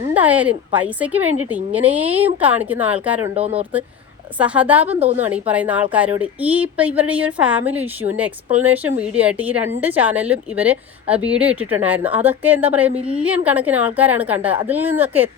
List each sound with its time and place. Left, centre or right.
0.1 s speech: centre
3.3 s speech: right
4.4 s speech: centre
4.9 s speech: right
5.2 s speech: centre